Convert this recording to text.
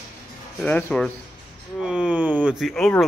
Dinosaurs. Ooh, it's the